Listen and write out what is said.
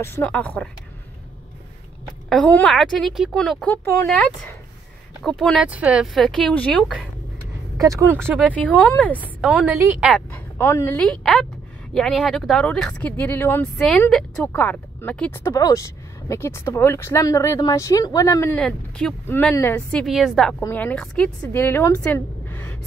شنو آخر؟ هما عاوتاني كيكونوا كوبونات في كيوجيوك كتكون مكتوبة فيهم only app، only app، يعني هادوك ضروري خصك ديري لهم send to card، ما كيتطبعوا لكش لا من ال Red Machine ولا من كيوب من CVS.com، يعني خصك ديري لهم send.